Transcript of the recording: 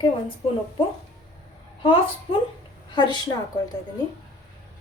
1 spoon ಉಪ್ಪು, half spoon ಅರಿಶಿನ ಹಾಕ್ಕೊಳ್ತಾ ಇದ್ದೀನಿ.